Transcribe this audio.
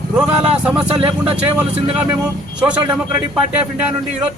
రోగాల సమస్య లేకుండా చేయవలసిందిగా మేము Social Democratic Party of India నుండి ఈరోజు.